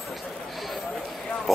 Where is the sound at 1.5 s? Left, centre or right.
Centre.